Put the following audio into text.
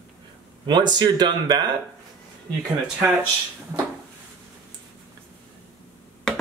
Once you're done that, you can attach